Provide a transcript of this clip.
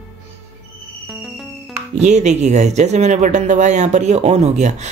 ये देखिए गाइस, जैसे मैंने बटन दबाया यहाँ पर ये ऑन हो गया।